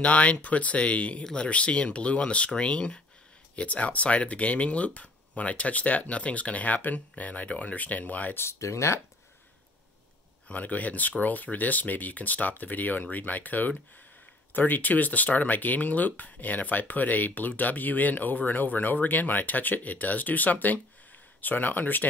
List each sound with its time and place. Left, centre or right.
0.0 s speech: left
8.4 s speech: left
10.5 s speech: left